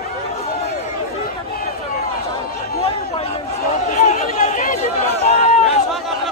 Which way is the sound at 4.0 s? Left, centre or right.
Left.